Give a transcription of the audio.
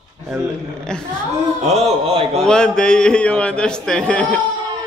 Oh, I got it. One day you understand.